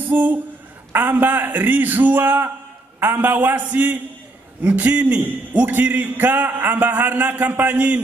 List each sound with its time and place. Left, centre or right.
0.0 s a man's voice: right